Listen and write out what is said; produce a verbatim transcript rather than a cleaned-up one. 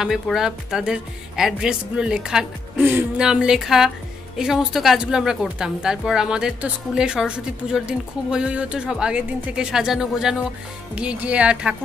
পড়া, তাদের অ্যাড্রেসগুলো লেখা, নাম লেখা, এই সমস্ত কাজগুলো আমরা করতাম। তারপর আমাদের তো স্কুলে সরস্বতী পুজোর দিন খুব হৈ হৈ হতো, সব আগের দিন থেকে সাজানো গোজানো, গিয়ে গিয়ে আর ঠাকুর।